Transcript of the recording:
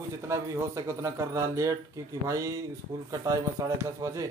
जितना भी हो सके उतना कर रहा लेट, क्योंकि भाई स्कूल का टाइम है 10:30 बजे।